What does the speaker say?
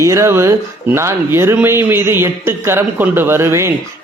இரவு நான் எருமை மீது 8 கரம் கொண்டு வருவேன்.